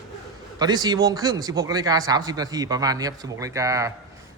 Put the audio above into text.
ตอนนี้4โมงครึ่ง16นาฬิกา30 นาทีประมาณนี้ครับ16นาฬิกา